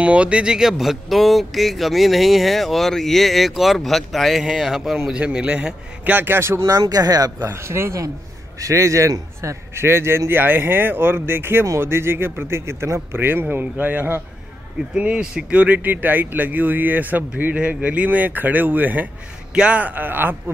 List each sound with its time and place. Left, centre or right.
0.0 s speech: right
6.1 s speech: right
6.6 s speech: right
7.5 s a man's voice: right
8.5 s a man's voice: right
10.4 s speech: right
15.0 s speech: centre
19.5 s speech: centre; by 20.5 s right